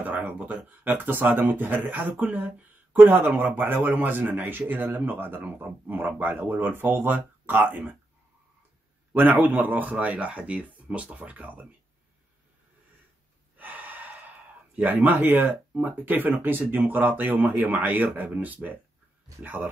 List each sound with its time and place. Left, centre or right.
0.0 s a man's voice: right
9.1 s speech: right
13.6 s gasp: right
14.8 s a man's voice: right